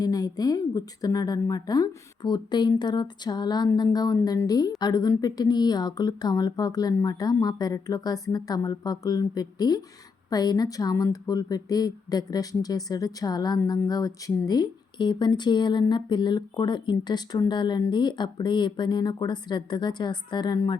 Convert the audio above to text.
అయితే గుచ్చుతున్నాడు అనమాట. పూర్తయిన తర్వాత చాలా అందంగా ఉందండి. అడుగును పెట్టిన ఈ ఆకులు తమలపాకులు అనమాట. మా పెరట్లో కాసిన తమలపాకులను పెట్టి పైన చామంతి పూలు పెట్టి డెకరేషన్ చేశాడు. చాలా అందంగా వచ్చింది. ఏ పని చేయాలన్నా పిల్లలకు కూడా ఇంట్రెస్ట్ ఉండాలండి. అప్పుడే ఏ పనైనా కూడా శ్రద్ధగా చేస్తారనమాట.